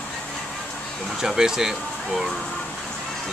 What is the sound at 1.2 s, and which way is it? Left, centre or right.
Speech, centre.